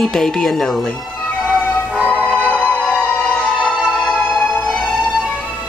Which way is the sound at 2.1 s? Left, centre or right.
Centre.